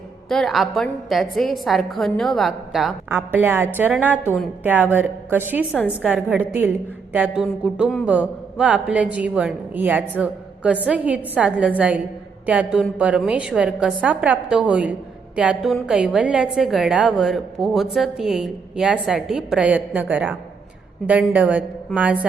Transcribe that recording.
तर आपण त्याचे सारखं न वागता आपल्या आचरणातून त्यावर कशी संस्कार घडतील, त्यातून कुटुंब व आपलं जीवन याचं कसं हित साधलं जाईल, त्यातून परमेश्वर कसा प्राप्त होईल, त्यातून कैवल्याचे गडावर पोहोचत येईल, यासाठी प्रयत्न करा. दंडवत. माझा.